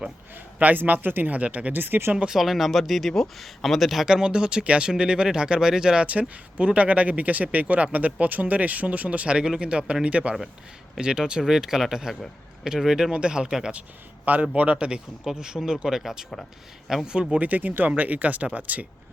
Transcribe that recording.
Price মাত্র 3000 টাকা। Description বক্সে অনলাইন নাম্বার দিয়ে দিব। আমাদের ঢাকার মধ্যে হচ্ছে cash on delivery, ঢাকার বাইরে যারা আছেন পুরো টাকাটাকে বিকাশে পে করে আপনাদের পছন্দের এই সুন্দর সুন্দর শাড়িগুলো কিন্তু আপনারা নিতে পারবেন। এই যেটা হচ্ছে রেড কালারটা থাকবে, এটা রেডের মধ্যে হালকা কাজ, পাড়ের বর্ডারটা দেখুন কত সুন্দর করে কাজ করা, এবং ফুল বডিতে কিন্তু আমরা এই কাজটা পাচ্ছি।